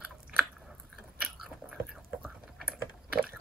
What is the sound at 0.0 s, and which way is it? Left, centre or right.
Biting, centre.